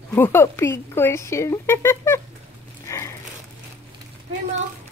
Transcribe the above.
Whoopee cushion. Primo.